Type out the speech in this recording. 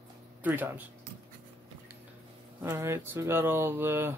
Three times. Alright, so we got all the